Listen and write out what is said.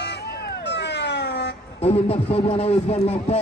O'yinda hisob yana o'zgarmoqda.